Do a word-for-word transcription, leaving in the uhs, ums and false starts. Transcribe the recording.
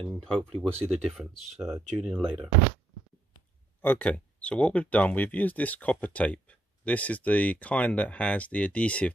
And hopefully we'll see the difference. Uh, tune in later. Okay, so what we've done, we've used this copper tape. This is the kind that has the adhesive.